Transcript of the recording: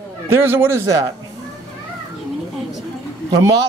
There's a, what is that? A